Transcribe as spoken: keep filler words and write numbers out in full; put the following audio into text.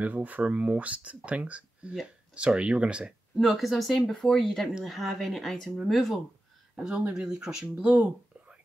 Removal for most things. Yeah. Sorry, you were going to say. No, because I was saying before you didn't really have any item removal. It was only really Crushing Blow. Oh my